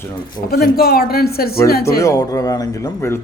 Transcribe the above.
അപ്പോൾ നിങ്ങൾക്ക് ഓർഡർ അനുസരിച്ച് ഞാൻ വെളുത്തുള്ളി ഓർഡർ വേണമെങ്കിലും.